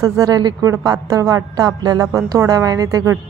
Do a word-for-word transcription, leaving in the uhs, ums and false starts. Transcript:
जरा लिक्विड पातळ वाटतं आपल्याला, पण थोड्या वेळाने ते घट्ट.